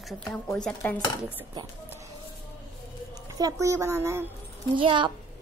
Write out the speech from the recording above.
सकते हैं, कोई सा पेन से भी लिख सकते हैं। फिर आपको ये बनाना है, ये आप।